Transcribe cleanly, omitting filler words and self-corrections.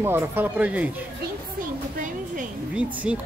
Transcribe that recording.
Maura, fala pra gente. 25 PMG. 25.